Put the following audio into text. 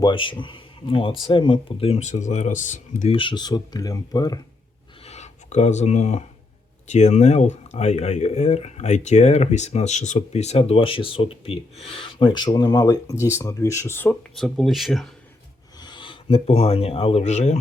Бачимо. Ну, а це ми подивимося зараз 2600 мА. Вказано TNL, IIR, ITR 18650 2600P. Ну, якщо вони мали дійсно 2600, то це були ще непогані, але вже.